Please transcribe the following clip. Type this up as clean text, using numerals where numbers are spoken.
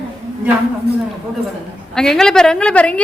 அங்க எங்களை பேர், எங்களை பேர் இங்க.